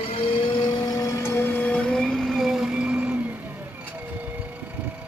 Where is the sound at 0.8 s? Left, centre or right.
Left.